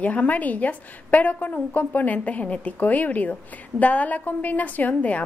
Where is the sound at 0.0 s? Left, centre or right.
Left.